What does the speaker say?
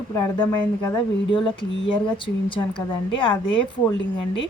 ఇప్పుడు అర్థమైంది కదా, వీడియోలో క్లియర్గా చూపించాను కదండి, అదే ఫోల్డింగ్ అండి.